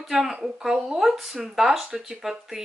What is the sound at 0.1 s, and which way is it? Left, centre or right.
Speech, centre.